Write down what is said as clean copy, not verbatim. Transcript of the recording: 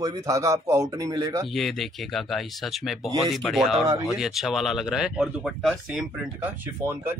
कोई भी धागा आपको आउट नहीं मिलेगा। ये देखिएगा गाइस, सच में बहुत ही बढ़िया और बहुत ही अच्छा वाला लग रहा है। और दुपट्टा सेम प्रिंट का, शिफॉन का।